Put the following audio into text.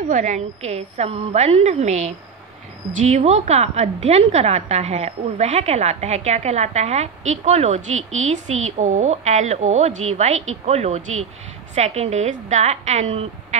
पर्यावरण के संबंध में जीवों का अध्ययन कराता है वह कहलाता है, क्या कहलाता है? Ecology, ECOLOGY, ecology. Second is the